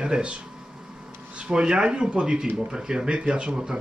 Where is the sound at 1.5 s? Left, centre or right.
Right.